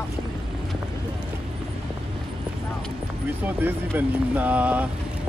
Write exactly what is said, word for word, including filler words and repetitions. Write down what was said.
We saw this even in uh,